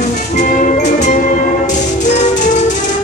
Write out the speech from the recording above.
(no speech)